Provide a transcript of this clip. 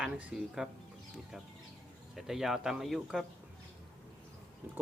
อ่านหนังสือครับนี่ครับ สายตายาวตามอายุครับ